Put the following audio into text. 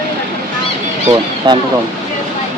พู้นท่านผู้ชม